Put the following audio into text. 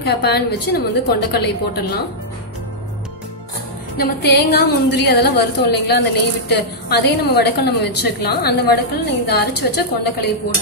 Pan வச்சு நம்ம வந்து கொண்டக்கடலை போட்டுடலாம். நம்ம தேங்காய் முந்திரி அதெல்லாம் வருத்தோம் இல்லைங்களா, அந்த நெய் விட்டு அதே நம்ம வடக்கல் நம்ம வச்சுக்கலாம். அந்த வடக்கல் இந்த அரைச்சி வச்ச கொண்டக்கடலையை போட்டு.